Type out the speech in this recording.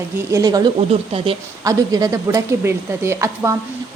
ಎಲೆಗಳು ಉದುರ್ತದೆ, ಅದು ಗಿಡದ ಬುಡಕ್ಕೆ ಬೀಳ್ತದೆ ಅಥವಾ.